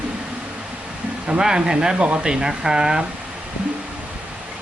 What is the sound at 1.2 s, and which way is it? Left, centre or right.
Speech, centre.